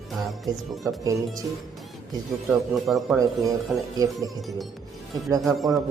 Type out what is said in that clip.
ফেসবুকটা পেয়ে নিচ্ছি। ফেসবুকটা ওপেন করার পর আপনি এখানে এফ লিখে দেবেন। এফ লেখার পর।